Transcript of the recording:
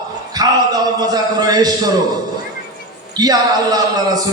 খাওয়া দাওয়া মজা করো, এশ করো, কি আর আল্লাহ আল্লাহ রাসূল।